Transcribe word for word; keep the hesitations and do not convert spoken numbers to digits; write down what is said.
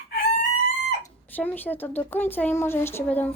Przemyślę to do końca i może jeszcze będą.